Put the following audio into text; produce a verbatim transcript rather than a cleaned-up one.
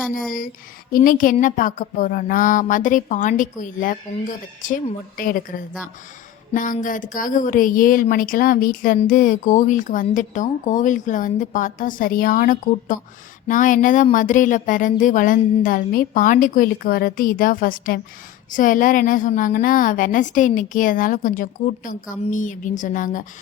Channel. இன்றைக்கி என்ன பார்க்க போகிறோன்னா, மதுரை பாண்டி கோயிலில் பொங்க வச்சு மொட்டை எடுக்கிறது தான். நாங்கள் அதுக்காக ஒரு ஏழு மணிக்கெல்லாம் வீட்டிலேருந்து கோவிலுக்கு வந்துட்டோம். கோவிலுக்குள்ளே வந்து பார்த்தா சரியான கூட்டம். நான் என்ன தான் மதுரையில் பிறந்து வளர்ந்தாலுமே பாண்டி கோயிலுக்கு வர்றது இதான் first time. So எல்லோரும் என்ன சொன்னாங்கன்னா, வெனஸ்டே இன்றைக்கி, அதனால் கொஞ்சம் கூட்டம் கம்மி அப்படின்னு சொன்னாங்க.